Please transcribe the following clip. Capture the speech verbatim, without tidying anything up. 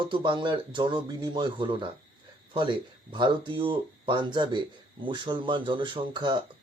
বাংলার জনবিনিময় হলো না। ফলে ভারতীয় পাঞ্জাবে মুসলমান জনসংখ্যা।